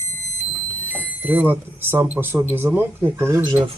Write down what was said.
Прилад сам по собі замовкне, коли вже.